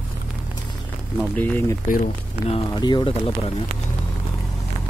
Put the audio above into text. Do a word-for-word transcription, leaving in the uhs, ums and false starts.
நம்ம அப்படியே இங்கே போயிடுவோம், ஏன்னா அடியோடு தள்ள போகிறாங்க.